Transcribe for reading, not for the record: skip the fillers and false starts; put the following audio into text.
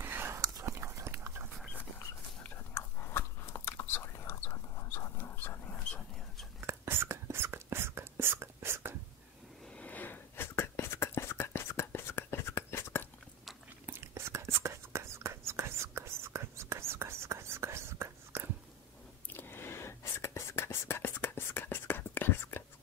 Sonido, sonido, sonido, sonido, sonido, sonido. Sonido, sonido, sonido, sonido, sonido, sonido. Sk, sk, sk, sk, sk. Sk, sk, sk, sk, sk, sk, sk. Sk, sk, sk, sk, sk, sk, sk, sk, sk, sk, sk, sk. Sk, sk, sk, sk, sk, sk, sk.